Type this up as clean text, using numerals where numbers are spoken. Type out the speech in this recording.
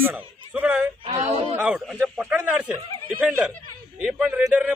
ગણાવે. શું ગણાવે? આઉટ. અને જે પકડનાર છે ડિફેન્ડર, એ પણ રેડરને.